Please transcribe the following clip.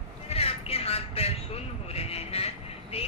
अगर आपके हाथ पैर सुन्न हो रहे हैं।